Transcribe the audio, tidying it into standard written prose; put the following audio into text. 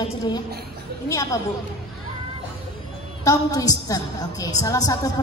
Aja deh ya. Ini apa, Bu? Tongue twister. Oke, salah satu.